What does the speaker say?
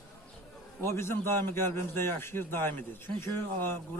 O bizim daimi qəlbimizdə yaşayır, daimidir. Çünki.